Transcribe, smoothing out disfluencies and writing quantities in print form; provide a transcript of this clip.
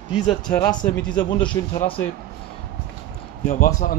Dieser Terrasse, mit dieser wunderschönen Terrasse. Ja, Wasser.